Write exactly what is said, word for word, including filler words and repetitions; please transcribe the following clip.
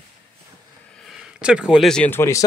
Typical Elysian twenty-seven.